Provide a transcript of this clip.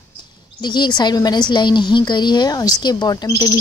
देखिए एक साइड में मैंने सिलाई नहीं करी है और इसके बॉटम पे भी।